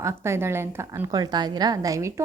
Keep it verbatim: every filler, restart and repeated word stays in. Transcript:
ಆಗ್ತಾ ಇದ್ದಾಳೆ ಅಂತ ಅಂದ್ಕೊಳ್ತಾ ಇದ್ದೀರಾ? ದಯವಿಟ್ಟು.